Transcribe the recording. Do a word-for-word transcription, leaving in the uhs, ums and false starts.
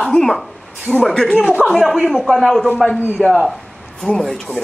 Fuluma, fuluma, geti. Yimuka, ngenda kuyimuka naawe tomanyiira. Fuluma ekikomera.